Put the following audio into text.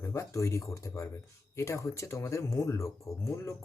বা তৈরি করতে পারবে। এটা হচ্ছে তোমাদের মূল লক্ষ্য। মূল লক্ষ্য।